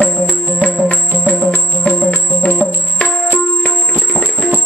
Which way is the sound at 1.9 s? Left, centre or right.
Left.